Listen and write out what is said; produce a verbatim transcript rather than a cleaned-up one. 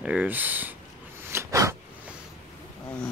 There's.